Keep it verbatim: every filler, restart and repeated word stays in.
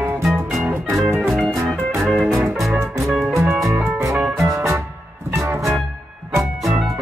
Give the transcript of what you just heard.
(no speech)